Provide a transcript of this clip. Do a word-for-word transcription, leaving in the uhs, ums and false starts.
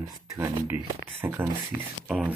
trannde, senkannsis, onz.